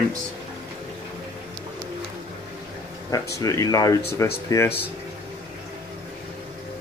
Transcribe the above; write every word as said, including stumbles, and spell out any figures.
Absolutely loads of S P S.